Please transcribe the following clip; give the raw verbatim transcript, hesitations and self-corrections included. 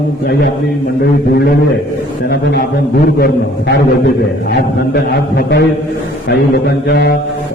काही आपली मंडळी जुळलेली आहे, त्यांना पण आपण दूर करणं फार गरजेचं आहे. आज संध्या आज सकाळी काही लोकांच्या.